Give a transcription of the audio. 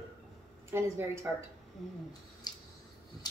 And it's very tart.